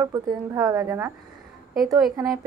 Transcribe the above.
প্রতিদিন ভালো লাগে না। এই তো এখানে।